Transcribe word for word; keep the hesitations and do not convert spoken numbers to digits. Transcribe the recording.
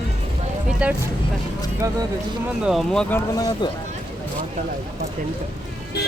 Without slipper. ಮೂವತ್ತು ಬಂದಂಗಾತು. ಮೂವತ್ತಲ್ಲ, ಇಪ್ಪತ್ತೆಂಟು.